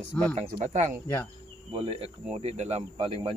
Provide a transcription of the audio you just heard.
Sebatang-sebatang. Ya. Boleh accommodate dalam paling banyak.